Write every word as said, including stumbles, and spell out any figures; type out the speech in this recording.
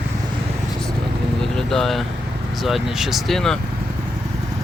Ось так він виглядає, задня частина.